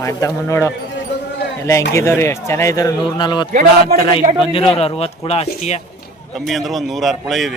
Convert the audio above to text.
ಅಣ್ತಮ್ಮ ನೋಡು, ಎಲ್ಲ ಹೆಂಗಿದಾರು, ಎಷ್ಟು ಜನ ಇದಾರೆ. 140 ಕುಳ ಅಂತಾರ, ಇಲ್ಲಿ ಬಂದಿರೋರು 60 ಕುಳ ಅಷ್ಟೇ. ಕಮ್ಮಿ ಅಂದ್ರೆ ಒಂದು 106 ಕುಳ ಇವೆ.